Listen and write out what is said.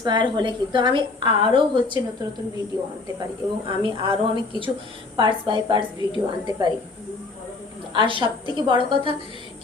Inspire হলে কিন্তু আমি আরও হচ্ছে নতুন নতুন ভিডিও আনতে পারি এবং আমি আরও অনেক কিছু parts by parts video আনতে পারি। আর সব থেকে বড় কথা।